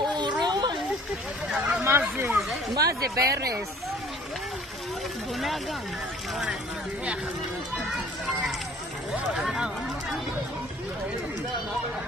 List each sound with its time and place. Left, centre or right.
0.0 s a sound: right
1.6 s speech: right
2.9 s speech: right
9.3 s run: centre